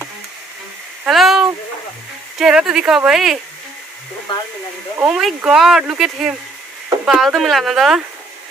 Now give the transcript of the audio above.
Hello, चेहरा तो दिखाओ भाई। Oh my God, look at him. बाल तो मिलाना था।